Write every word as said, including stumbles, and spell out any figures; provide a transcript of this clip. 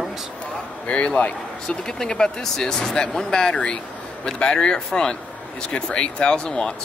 Very light. So the good thing about this is, is that one battery, with the battery up front, is good for eight thousand watts.